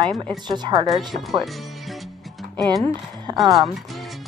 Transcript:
It's just harder to put in.